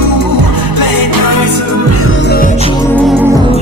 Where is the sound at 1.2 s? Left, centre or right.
Left.